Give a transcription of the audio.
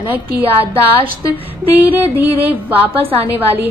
कनक की याददाश्त धीरे धीरे वापस आने वाली।